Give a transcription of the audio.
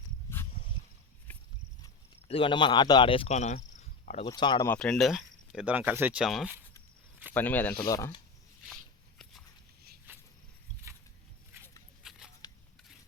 ఇదిగోండి మన ఆటో ఆడేసుకోను, ఆడ కూర్చోన్నాడు మా ఫ్రెండ్. ఇద్దరం కలిసి వచ్చాము పని మీద ఎంత దూరం.